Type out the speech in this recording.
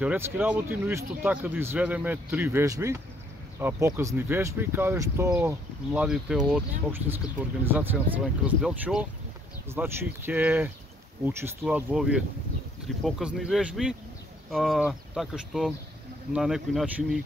Теоретски работи, но исто така да изведеме три вежби, показни вежби, каде што младите од Општинската организација на Црвен крст Делчево, значи, ќе учествуваат во овие три показни вежби, така што на некој начин и